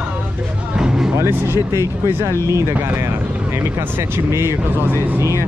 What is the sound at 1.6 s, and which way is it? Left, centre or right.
Speech, right.